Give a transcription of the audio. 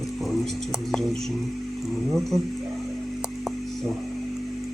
Повністю розряджений акумулятор. Все.